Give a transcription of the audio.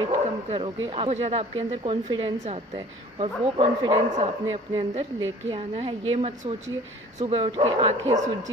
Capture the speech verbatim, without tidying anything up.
कम करोगे, बहुत ज़्यादा आपके अंदर कॉन्फिडेंस आता है और वो कॉन्फिडेंस आपने अपने अंदर लेके आना है। ये मत सोचिए सुबह उठ के आंखें सूजी।